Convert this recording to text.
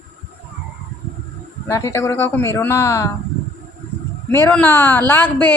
লাঠিটা করে কাউকে মেরো না, মেরো না, লাগবে।